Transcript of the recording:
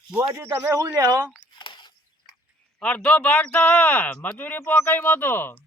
બુઆજી, તમે શું લેહો? અડધો ભાગ તો મજૂરી પોકાઈ માં તો.